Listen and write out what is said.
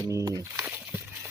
มี